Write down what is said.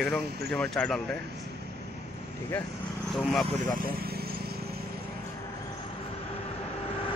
देख रहा हूँ अंकल जी हमारे चाय डाल रहे हैं, ठीक है। तो मैं आपको दिखाता हूँ।